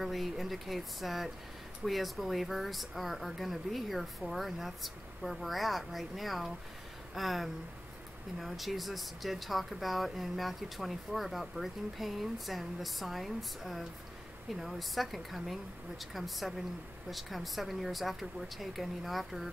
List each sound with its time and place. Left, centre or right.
0.0 s speech: centre